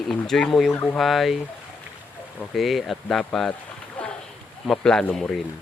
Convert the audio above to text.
Enjoy mo yung buhay. Okay? At dapat maplano mo rin.